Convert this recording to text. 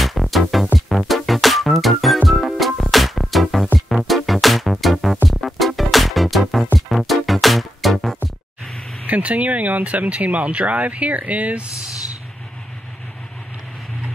Continuing on 17 Mile Drive, here is